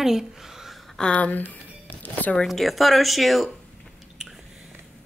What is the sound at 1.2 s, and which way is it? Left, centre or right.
Speech, left.